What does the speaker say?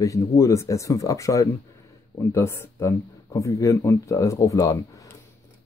Werde ich in Ruhe das S5 abschalten und das dann konfigurieren und alles raufladen.